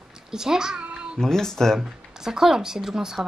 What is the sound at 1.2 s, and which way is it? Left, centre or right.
Speech, centre.